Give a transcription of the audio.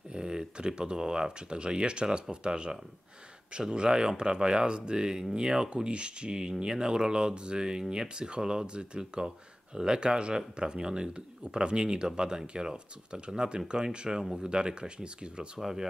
tryb odwoławczy. Także jeszcze raz powtarzam, przedłużają prawa jazdy nie okuliści, nie neurolodzy, nie psycholodzy, tylko lekarze uprawnieni do badań kierowców. Także na tym kończę. Mówił Darek Kraśnicki z Wrocławia.